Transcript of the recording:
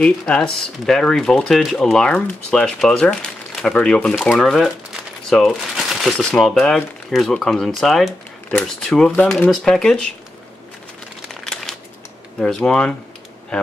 8S battery voltage alarm slash buzzer. I've already opened the corner of it. So it's just a small bag. Here's what comes inside. There's two of them in this package. There's one and